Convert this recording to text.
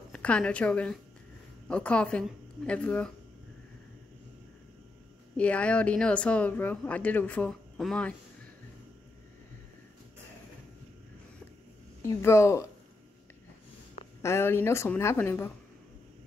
Kind of choking or coughing everywhere. Yeah, I already know it's hard, bro. I did it before on mine. You, bro, I already know something happening, bro.